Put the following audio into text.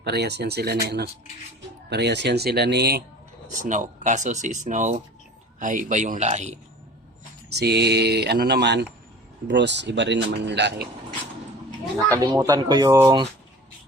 Parehas yan sila ni ano. Parehas yan sila ni Snow. Kaso si Snow ay iba yung lahi. Si ano naman, Bruce, iba rin naman yung lahi. Nakalimutan ko yung